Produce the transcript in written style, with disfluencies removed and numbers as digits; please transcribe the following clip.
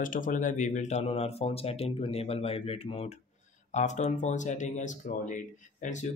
First of all guys, we will turn on our phone setting to enable vibrate mode. After on phone setting, I scroll it and you